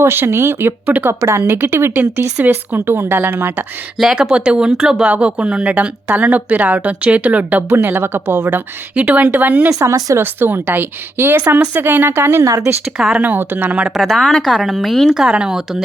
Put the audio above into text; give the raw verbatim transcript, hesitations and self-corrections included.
ఘోషని ఎప్పటికప్పుడు ఆ నెగిటివిటీని తీసివేసుకుంటూ ఉండాలన్నమాట. లేకపోతే ఒంట్లో బాగోకుండా ఉండడం, తలనొప్పి రావడం, చేతిలో డబ్బు నిలవకపోవడం, ఇటువంటివన్నీ సమస్యలు వస్తూ ఉంటాయి. ఏ సమస్యకైనా కానీ నరదిష్టి కారణం అవుతుంది అనమాట. ప్రధాన కారణం, మెయిన్ కారణం అవుతుంది.